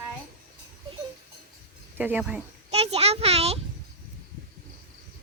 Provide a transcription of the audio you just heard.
เจ้าสิเอาไผ เจ้าสิเอาไผ